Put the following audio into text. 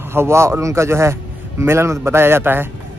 हव्वा और उनका जो है मिलन बताया जाता है।